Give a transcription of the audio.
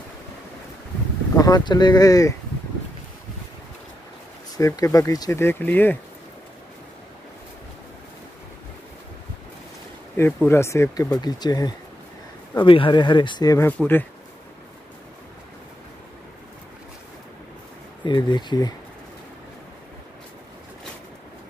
कहाँ चले गए? सेब के बगीचे देख लिए। ये पूरा सेब के बगीचे हैं, अभी हरे हरे सेब हैं पूरे। ये देखिए।